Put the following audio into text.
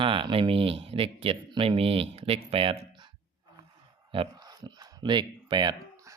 5ไม่มีเลข7ไม่มีเลข8ครับ เลข8